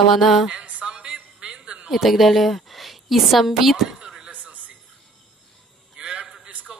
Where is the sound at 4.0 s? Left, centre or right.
Centre.